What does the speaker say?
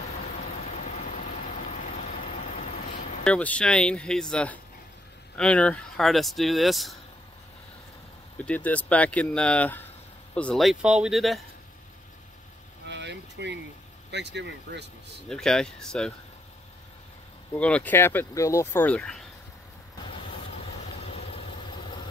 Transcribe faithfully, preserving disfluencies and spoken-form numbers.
Here with Shane, he's the owner, hired us to do this. We did this back in, uh, what was it, late fall we did that? Uh, in between Thanksgiving and Christmas. Okay, so we're gonna cap it and go a little further.